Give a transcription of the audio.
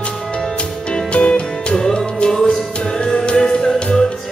Como si fuera esta noche.